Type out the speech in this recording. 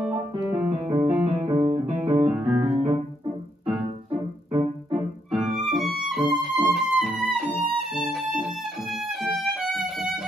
(no speech)